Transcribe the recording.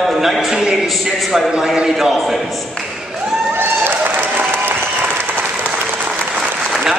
In 1986 by the Miami Dolphins. Not